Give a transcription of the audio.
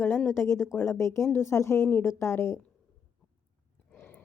ತೆಗೆದುಕೊಳ್ಳಬೇಕೆಂದು ಸಲಹೆ ನೀಡುತ್ತಾರೆ.